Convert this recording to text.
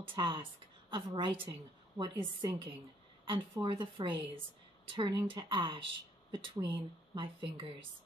Task of writing what is sinking, and for the phrase turning to ash between my fingers.